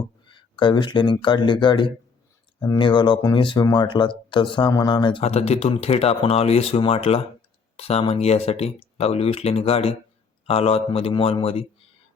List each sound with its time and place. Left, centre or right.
0.3 s speech: centre